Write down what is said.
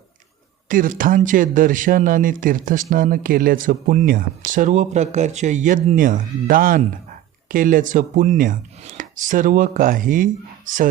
तीर्थांचे दर्शन आणि तीर्थस्नान केल्याचं पुण्य, सर्व प्रकारचे यज्ञ दान केल्याचं पुण्य, सर्व काही.